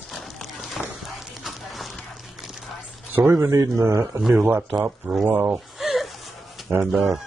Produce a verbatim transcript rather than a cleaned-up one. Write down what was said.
So we've been needing a, a new laptop for a while, and uh,